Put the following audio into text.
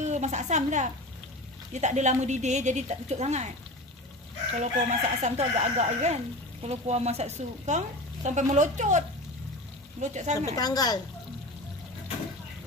Masak asam sedap. Dia tak ada lama didih, jadi tak kecut sangat. Kalau kuah masak asam tu agak-agak je kan. Kalau kuah masak sup kang sampai melocot. Melocot sangat. Sampai tanggal.